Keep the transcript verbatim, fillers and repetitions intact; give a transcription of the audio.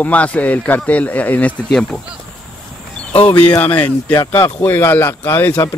Más el cartel en este tiempo. Obviamente, acá juega la cabeza.